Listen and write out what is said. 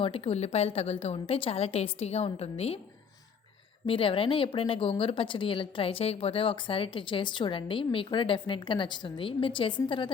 నోటికి ఉల్లిపాయలు తగులుతూ ఉంటే చాలా టేస్టీగా ఉంటుంది. మీరు ఎవరైనా ఎప్పుడైనా గోంగూర పచ్చడి ఇలా ట్రై చేయకపోతే ఒకసారి చేసి చూడండి, మీకు కూడా డెఫినెట్గా నచ్చుతుంది. మీరు చేసిన తర్వాత.